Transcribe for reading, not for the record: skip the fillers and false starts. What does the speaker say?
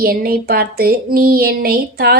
என்னை பார்த்து நீ என்னை தாய்.